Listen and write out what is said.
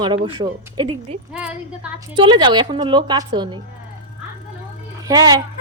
অবশ্য এদিক দিয়ে চলে যাও, এখনো লোক আছে অনেক। হ্যাঁ।